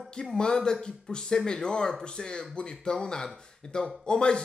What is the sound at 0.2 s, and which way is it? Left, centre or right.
A man's voice, centre.